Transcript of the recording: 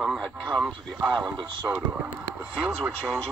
Had come to the island of Sodor. The fields were changing.